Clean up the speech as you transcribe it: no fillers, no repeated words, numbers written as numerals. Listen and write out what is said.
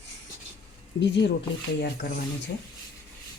બીજી રોટલી તૈયાર કરવાની છે.